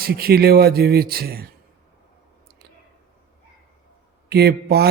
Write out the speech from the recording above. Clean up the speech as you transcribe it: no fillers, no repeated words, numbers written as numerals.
શીખી લેવા જેવી છે કે.